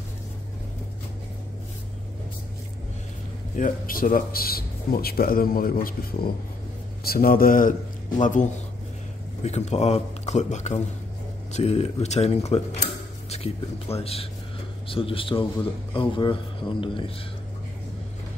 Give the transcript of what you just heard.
Yep, so that's much better than what it was before. So now they're level, we can put our clip back on, to retaining clip, to keep it in place. So just over, underneath.